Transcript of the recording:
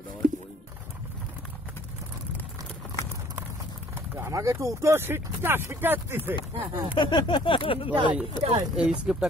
আমাকে একটু উঠো শিক্ষা শিখাচ্ছে। এই স্ক্রিপ্টটা।